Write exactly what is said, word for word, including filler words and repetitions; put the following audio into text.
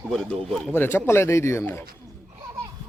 ઉભો રે, દો ઉભો રે. ઉભો રે, ચપ્પલ એ દઈ દઉં એમને.